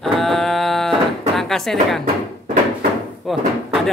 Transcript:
Tangkasnya nih Kang. Wah, ada.